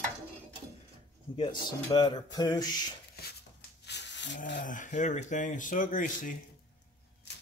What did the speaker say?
Get some better push. Everything is so greasy.